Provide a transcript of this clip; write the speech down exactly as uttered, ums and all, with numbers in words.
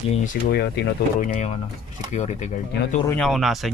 Yun yung si Kuya, tinuturo niya yung ano, security guard. Tinuturo niya kung nasan.